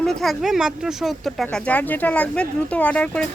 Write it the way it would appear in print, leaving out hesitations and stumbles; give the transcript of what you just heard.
থাকবে মাত্র 70 টাকা। যার যেটা লাগবে দ্রুত অর্ডার করে।